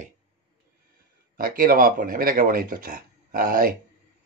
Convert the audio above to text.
Aquí lo vamos a poner, mira qué bonito está. Ahí.